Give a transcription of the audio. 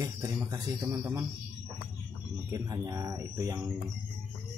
Terima kasih teman-teman. Mungkin hanya itu yang